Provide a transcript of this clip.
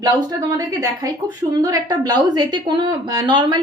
ব্লাউজটা তোমাদেরকে দেখাই, খুব সুন্দর একটা ব্লাউজ। এতে কোনো নর্মালি।